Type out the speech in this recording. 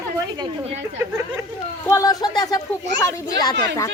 কলস দেশে ফুপু হাড়ি বিরাট এটা।